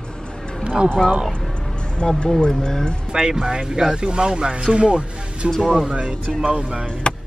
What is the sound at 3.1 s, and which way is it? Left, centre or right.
Speech, right.